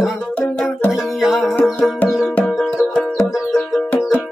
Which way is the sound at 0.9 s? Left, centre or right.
Centre.